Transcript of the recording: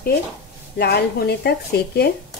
पे लाल होने तक सेके।